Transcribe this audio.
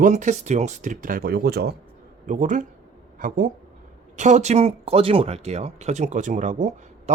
테스트용 strip driver 요거죠. 요거를 하고 켜짐 꺼짐을 할게요. 켜짐 꺼짐을 하고.